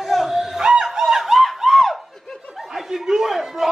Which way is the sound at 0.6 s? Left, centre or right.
Right.